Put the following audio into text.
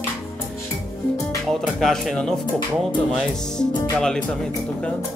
A outra caixa ainda não ficou pronta, mas aquela ali também tá tocando.